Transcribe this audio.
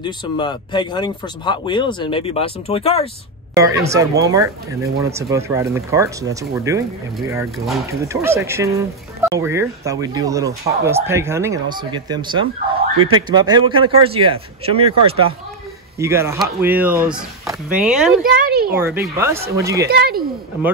Do some peg hunting for some Hot Wheels and maybe buy some toy cars. We are inside Walmart and they wanted to both ride in the cart, so that's what we're doing. And we are going to the toy section over here. Thought we'd do a little Hot Wheels peg hunting and also get them some. We picked them up. Hey, what kind of cars do you have? Show me your cars, pal. You got a Hot Wheels van Daddy. Or a big bus, and what'd you get? Daddy. A